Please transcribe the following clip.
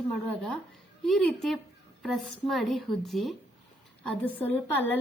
ಮಾಡುವಾಗ ಈ ರೀತಿ ಪ್ರೆಸ್ ಮಾಡಿ ಉಜ್ಜಿ, ಅದು ಸ್ವಲ್ಪ ಅಲ್ಲಲ್ಲಿ.